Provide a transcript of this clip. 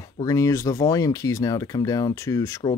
We're going to use the volume keys now to come down to scroll